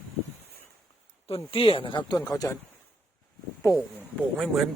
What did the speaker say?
ต้นเตี้ยนะครับ ต้นเขาจะ โป่งโป่งไม่เหมือน